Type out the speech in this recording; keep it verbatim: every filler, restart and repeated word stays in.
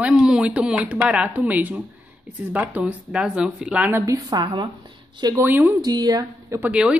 É muito, muito barato mesmo esses batons da Zanphy lá na Bifarma. Chegou em um dia, eu paguei.